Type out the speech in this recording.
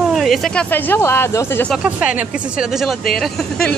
Esse é café gelado, ou seja, só café, né? Porque se tira da geladeira, ele